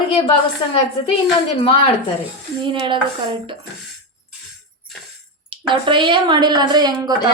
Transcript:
ಅವ್ರಿಗೆ ಬಾಗಿಸ್ದಂಗೆ ಆಗ್ತೈತೆ, ಇನ್ನೊಂದಿನ ಮಾಡ್ತಾರೆ. ನೀನು ಹೇಳೋದು ಕರೆಕ್ಟ್. ನಾವು ಟ್ರೈಯೇ ಮಾಡಿಲ್ಲ ಅಂದ್ರೆ ಹೆಂಗ್ ಗೊತ್ತಾ?